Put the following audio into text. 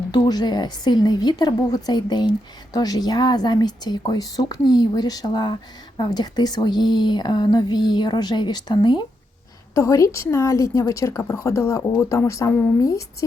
Дуже сильний вітер був у цей день, тож я замість якоїсь сукні вирішила вдягти свої нові рожеві штани. Тогорічна літня вечірка проходила у тому ж самому місці.